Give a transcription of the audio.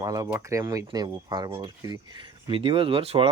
मला बकऱ्या माहीत नाही भाऊ फार्मवर किती. मी दिवसभर 16.